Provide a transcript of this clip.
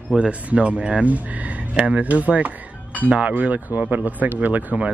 With a snowman. And this is like not Rilakkuma, but it looks like Rilakkuma.